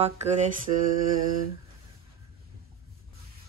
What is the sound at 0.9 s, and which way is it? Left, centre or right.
Mantra, centre.